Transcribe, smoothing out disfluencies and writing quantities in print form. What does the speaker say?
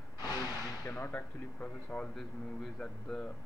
So we cannot actually process all these movies at the